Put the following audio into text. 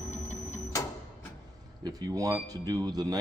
If you want to do the